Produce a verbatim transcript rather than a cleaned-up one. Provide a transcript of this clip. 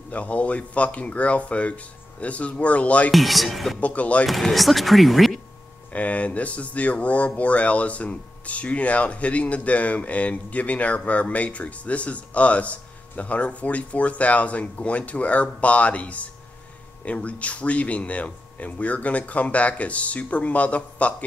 The holy fucking grail, folks. This is where life is, the book of life is. This looks pretty real. And this is the Aurora Borealis and shooting out, hitting the dome, and giving our, our matrix. This is us, the hundred forty-four thousand, going to our bodies and retrieving them. And we're gonna come back as super motherfucking